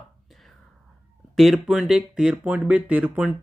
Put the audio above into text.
13.1, 13.2, 13.